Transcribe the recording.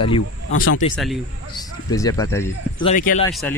Saliou. Enchanté, Saliou. Plaisir partagé. Vous avez quel âge, Saliou?